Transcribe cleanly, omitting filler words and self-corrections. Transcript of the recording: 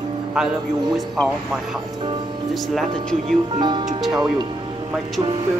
I love you with all my heart. This letter to you is to tell you my true feeling.